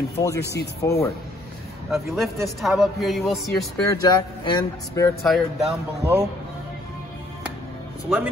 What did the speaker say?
Fold your seats forward. Now, if you lift this tab up here, you will see your spare jack and spare tire down below. So let me